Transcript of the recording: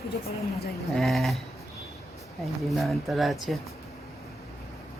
পুজো করার মজাই। হ্যাঁ, এই যে নয়নতারা আছে।